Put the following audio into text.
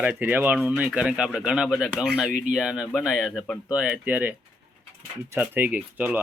મારાથી રહેવાનું નહીં, કારણ કે આપણે ઘણા બધા ઘઉંના વિડીયાને બનાવ્યા છે, પણ તોય અત્યારે ઈચ્છા થઈ ગઈ કે ચલો.